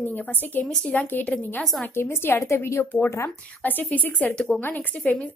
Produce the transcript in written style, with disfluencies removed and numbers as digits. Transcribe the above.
நீங்கள் first chemistry தான் கேட்டிருந்தீங்க. ஸோ நான் கெமிஸ்ட்ரி அடுத்த வீடியோ போடுறேன். ஃபஸ்ட்டு ஃபிசிக்ஸ் எடுத்துக்கோங்க. நெக்ஸ்ட்டு.